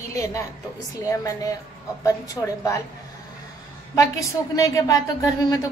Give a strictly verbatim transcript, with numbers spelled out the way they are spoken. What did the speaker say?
गीले ना, तो इसलिए मैंने ओपन छोड़े बाल। बाकी सूखने के बाद तो गर्मी में तो।